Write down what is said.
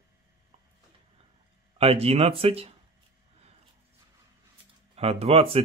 11, 20.